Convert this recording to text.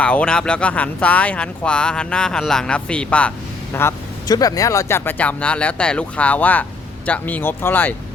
านะครับ แล้วก็หันซ้ายหันขวาหันหน้าหันหลังนะครับสี่ปากนะครับ ชุดแบบนี้เราจัดประจำนะ แล้วแต่ลูกค้าว่าจะมีงบเท่าไหร่